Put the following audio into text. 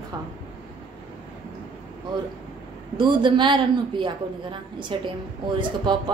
खा। और दूध मैं रन्नू पिया कोनी करा इस टाइम, और इसका पापा।